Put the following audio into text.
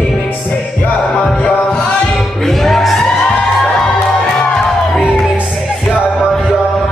Remix, yeah man, yeah. Remix, remix, yeah man, yeah.